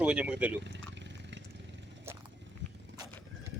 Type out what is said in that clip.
Мигдалю.